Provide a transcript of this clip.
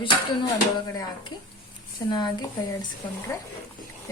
ಇಷ್ಟನ್ನು ಅದರೊಳಗಡೆ ಹಾಕಿ ಚೆನ್ನಾಗಿ ಕೈ ಆಡಿಸ್ಕೊಂಡ್ರೆ.